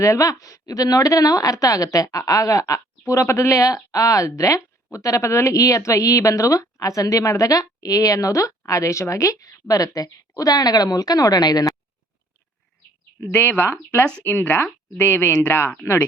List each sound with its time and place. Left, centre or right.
0.0 s a woman's voice: left
13.3 s speech: left